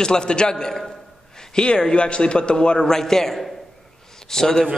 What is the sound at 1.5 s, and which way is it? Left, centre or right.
A man's voice, left.